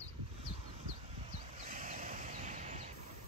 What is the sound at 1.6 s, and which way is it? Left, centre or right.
Vehicle, right.